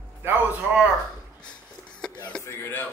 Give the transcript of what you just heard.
That was hard. Gotta figure it out.